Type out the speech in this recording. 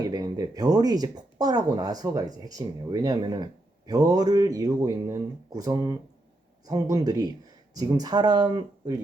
되는데 별이 이제 폭발하고 나서가 이제 핵심이에요. 왜냐하면은 별을 이루고 있는 구성 성분들이 지금 사람을